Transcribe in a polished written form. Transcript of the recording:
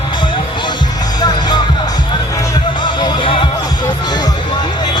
তো এগুলো সব ড্রেস।